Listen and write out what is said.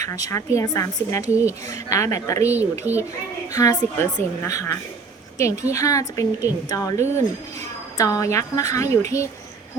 คะชาร์จเพียง 30 นาที ได้แบตเตอรี่อยู่ที่ 50%นะคะ เก่งที่ 5 จะเป็นเก่งจอลื่น จอยักษ์นะคะอยู่ที่